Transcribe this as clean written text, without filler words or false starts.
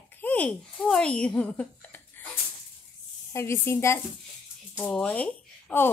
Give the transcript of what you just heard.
Hey, who are you? Have you seen that boy? Oh.